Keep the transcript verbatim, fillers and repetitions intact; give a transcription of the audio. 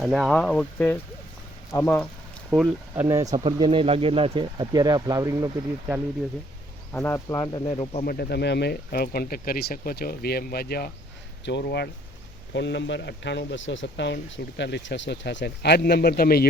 અને આ વખતે આમાં ફૂલ અને સફરજન લાગેલા છે. અત્યારે આ ફ્લાવરિંગનો પીરિયડ ચાલી રહ્યો છે. આના પ્લાન્ટ અને રોપા માટે તમે અમે કોન્ટેક્ટ કરી શકો છો. વીએમ વાજા, ચોરવાડ. ફોન નંબર અઠ્ઠાણું બસો સત્તાવન સુડતાલીસ છસો છાસઠ. આ જ નંબર તમે.